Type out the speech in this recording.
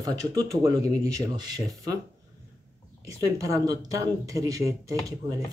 Faccio tutto quello che mi dice lo chef e sto imparando tante ricette che poi ve le